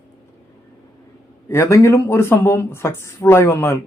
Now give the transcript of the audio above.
ഏതെങ്കിലും ഒരു സംഭവം സക്സസ്ഫുള്ളായി വന്നാൽ